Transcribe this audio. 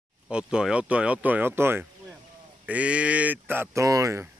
Ó o Tonho, ó o Tonho, ó o Tonho, ó o Tonho. Eita, Tonho.